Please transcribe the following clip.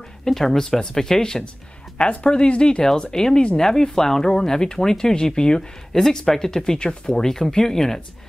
In terms of specifications. As per these details, AMD's Navi Flounder or Navi 22 GPU is expected to feature 40 compute units.